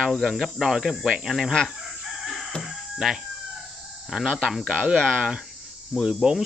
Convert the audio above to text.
Gần gấp đôi cái quẹt anh em ha. Đây, nó tầm cỡ 14.